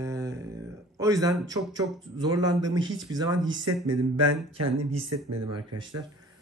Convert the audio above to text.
O yüzden çok çok zorlandığımı hiçbir zaman hissetmedim. Ben kendim hissetmedim arkadaşlar.